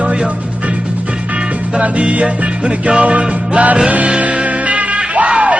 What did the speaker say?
떠난 뒤에 흐는 겨울 나를.